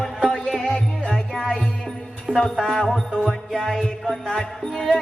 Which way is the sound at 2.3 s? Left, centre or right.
Left.